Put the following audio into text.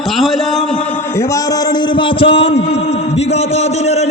তাহলে এবারের নির্বাচন বিগত দিনের।